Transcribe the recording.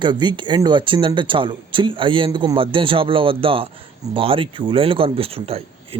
ఇక week end వచ్చిందంటే చాలు చిల్ అయ్యేందుకు మద్యం షాపుల వద్ద భారీ క్యూ లైన్లు కనిపిస్తుంటాయి.